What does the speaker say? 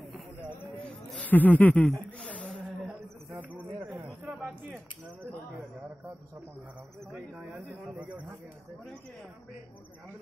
इतना दूर नहीं रखना है। दूसरा बाकी है। यहाँ रखा, दूसरा पाँव यहाँ रखा।